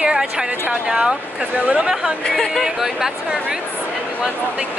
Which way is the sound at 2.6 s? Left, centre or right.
Centre.